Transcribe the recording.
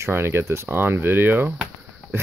Trying to get this on video.